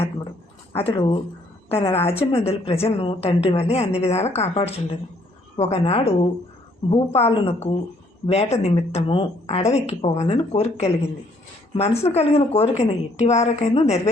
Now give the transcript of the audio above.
పుణ్యాత్ముడు. అతడు తన రాజ్యమందలి ప్రజలను తండ్రి వల్లే అన్ని విధాలా కాపాడుచుండెను. ఒకనాడు భూపాలునకు వేట నిమిత్తము అడవికి పోవాలని కోరిక కలిగింది. మనసును కలిగిన కోరికను ఎట్టివారికైనా.